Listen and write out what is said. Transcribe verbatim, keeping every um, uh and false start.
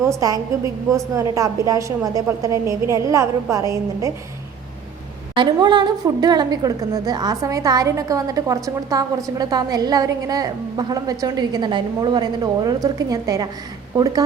Boss, thank you Bigg Boss എന്ന് പറഞ്ഞിട്ട് അഭിലാഷും അതേപോലെ തന്നെ നെവിൻ എല്ലാവരും പറയുന്നുണ്ട്. അനുമോളാണ് ഫുഡ് വിളമ്പി കൊടുക്കുന്നത്. ആ സമയത്ത് ആര്യനൊക്കെ വന്നിട്ട് കുറച്ചും കൂടെ താ, കുറച്ചും കൂടെ താന്ന് എല്ലാവരും ഇങ്ങനെ ബഹളം വെച്ചുകൊണ്ടിരിക്കുന്നുണ്ട്. അനുമോൾ പറയുന്നുണ്ട്, ഓരോരുത്തർക്കും ഞാൻ തരാം, കൊടുക്കാ.